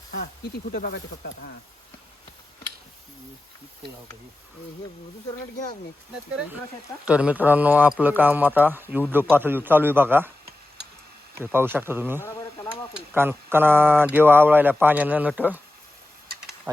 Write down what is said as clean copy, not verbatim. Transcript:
हा, किती फुटं बघा ते फक्त आता. हा, हे दुसरं नट घेणार नाही. तर मित्रांनो, आपलं काम आता युद्ध पातळीवर चालू आहे बघा. ते पाहू शकता तुम्ही. कणा देव आवळायला पाण्यानं नट.